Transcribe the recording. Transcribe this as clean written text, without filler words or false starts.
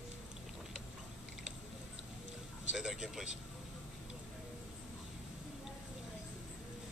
Say that again, please.